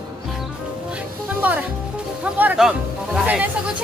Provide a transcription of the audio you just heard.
Vambora. Vambora. Toma. Não sei nessa gotinha.